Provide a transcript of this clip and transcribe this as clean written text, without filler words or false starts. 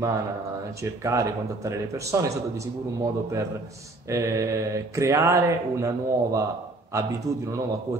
Cercare, contattare le persone, è stato di sicuro un modo per creare una nuova abitudine, una nuova